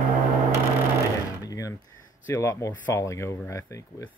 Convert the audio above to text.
Yeah, but you're going to see a lot more falling over, I think, with